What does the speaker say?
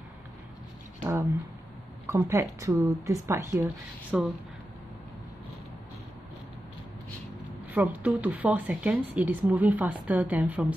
Compared to this part here. So from 2 to 4 seconds, it is moving faster than from